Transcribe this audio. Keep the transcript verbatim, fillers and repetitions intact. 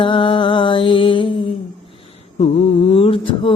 ঊর্ধ্ব।